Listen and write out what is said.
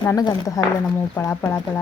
ನನಗಂತೂ ಹಲ್ಲು ನಮ್ಮ ಪಳ ಪಳ ಪಳ.